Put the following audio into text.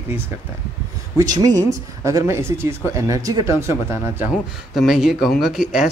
Decrease करता है। Which means अगर मैं इसी चीज़ को एनर्जी के टर्म्स में बताना चाहूँ तो मैं ये कहूँगा कि